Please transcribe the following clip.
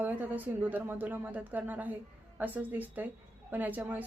पाहूयात आता सिंधू तर मधूला मदत करणार आहे असंच दिसतंय, पण याच्यामुळे.